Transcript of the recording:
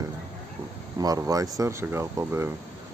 מר וייסר שגר פה.